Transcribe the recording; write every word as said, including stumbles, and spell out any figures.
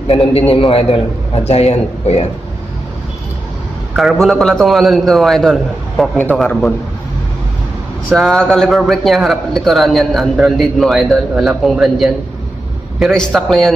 Ganon din yung mga idol. Ah, Giant po yan. Carbon na pala itong ano nito mga idol. Fork nito carbon. Sa caliper brake niya, harap at likuran yan, unbranded mga idol. Wala pong brand yan. Pero stock na yan.